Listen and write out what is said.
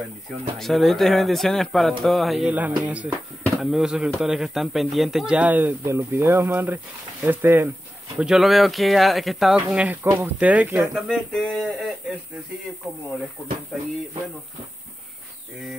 Bendiciones ahí. Saluditos y bendiciones para todos ahí los amigos suscriptores que están pendientes ya de los videos, manre. Pues yo lo veo que estaba con ese escoba usted. Que... Exactamente, sí, como les comento ahí, bueno,